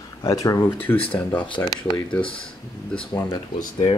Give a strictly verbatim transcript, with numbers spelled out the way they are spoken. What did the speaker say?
I had to remove two standoffs actually. This, this one that was there.